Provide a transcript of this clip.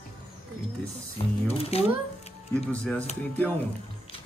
35 e 231.